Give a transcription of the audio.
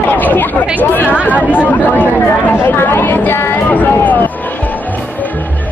Thanks. Tayo dyan.